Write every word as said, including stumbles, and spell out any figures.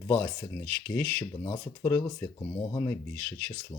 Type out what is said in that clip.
Два сірнички, щоб у нас утворилось якомога найбільше число.